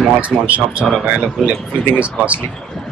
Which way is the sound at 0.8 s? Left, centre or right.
Centre.